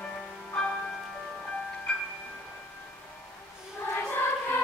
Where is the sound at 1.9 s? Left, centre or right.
Centre.